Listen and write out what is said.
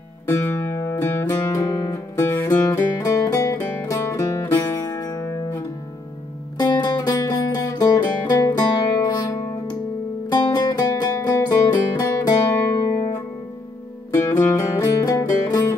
(no speech)